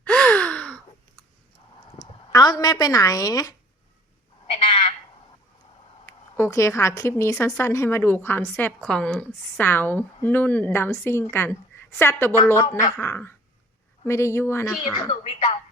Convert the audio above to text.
เอาแม่ไปไหน ไปนา โอเคค่ะ คลิปนี้สั้นๆ ให้มาดูความแซ่บของสาวนุ่นดัมซิ่งกัน แซ่บแต่บนรถนะคะ ไม่ได้ยั่วนะคะ พี่ถ้าหนูมีตังค์